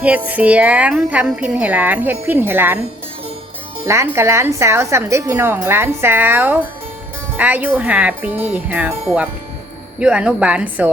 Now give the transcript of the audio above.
เฮ็ดเสียงทำพิณให้หลานเฮ็ดพิณให้หลาน หลานกับหลานสาวซ้ำเด้พี่น้องหลานสาว อายุ5 ปี5 ขวบ อยู่อนุบาล2